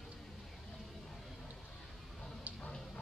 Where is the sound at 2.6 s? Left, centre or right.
Centre.